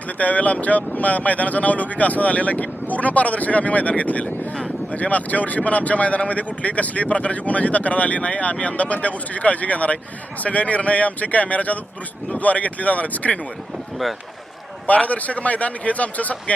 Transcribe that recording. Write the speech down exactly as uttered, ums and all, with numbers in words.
त्यावेळेला आमच्या म- मैदानाचं नाव लौकिक असं झालेलं की पूर्ण पारदर्शक आम्ही मैदान घेतलेलं आहे. म्हणजे मागच्या वर्षी पण आमच्या मैदानामध्ये कुठलीही कसलीही प्रकारची कोणाची तक्रार आली नाही. आम्ही यंदा पण त्या गोष्टीची काळजी घेणार आहे. सगळे निर्णय आमचे कॅमेराच्या दृष्- द्वारे घेतले जाणार आहेत स्क्रीनवर. बर. पारदर्शक मैदान हेच आमचं स-.